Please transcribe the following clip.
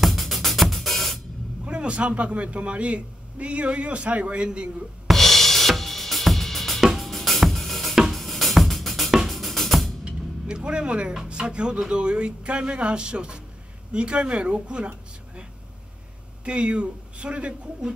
これも3拍目止まり、でいよいよ最後エンディング。でこれもね、先ほど同様1回目が8小節、2回目は6なんですよね。っていう、それでこう。